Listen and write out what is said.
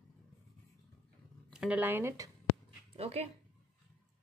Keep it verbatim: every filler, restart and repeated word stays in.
Underline it. Okay.